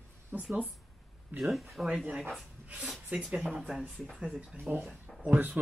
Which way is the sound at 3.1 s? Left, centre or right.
Right.